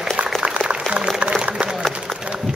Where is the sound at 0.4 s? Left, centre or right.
Right.